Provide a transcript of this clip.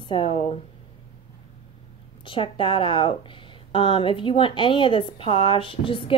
So check that out. If you want any of this Poshe, just